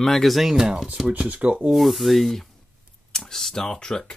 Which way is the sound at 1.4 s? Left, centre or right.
Right.